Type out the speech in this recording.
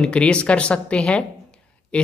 Increase कर सकते हैं।